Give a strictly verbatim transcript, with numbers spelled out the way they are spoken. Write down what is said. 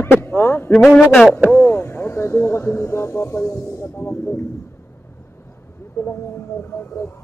Ha? Yumuyuko. Oo. Ako pwede ko kasi ibaba pa yung katawan ko. Dito lang yung normal drive.